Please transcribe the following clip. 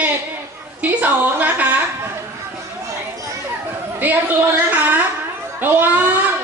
ที่สองนะคะ เตรียมตัวนะคะ ระวัง